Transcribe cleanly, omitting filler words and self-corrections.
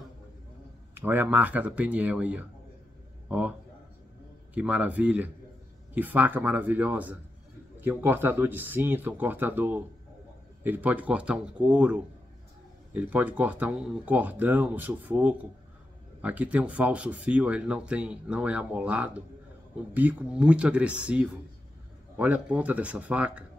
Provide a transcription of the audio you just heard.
Olha a marca da Peniel aí, ó. Ó, que maravilha. Que faca maravilhosa. Aqui é um cortador de cinta, um cortador. Ele pode cortar um couro. Ele pode cortar um cordão no sufoco. Aqui tem um falso fio, ele não é amolado. Um bico muito agressivo. Olha a ponta dessa faca.